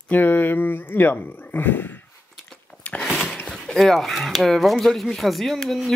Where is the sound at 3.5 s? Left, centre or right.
Centre.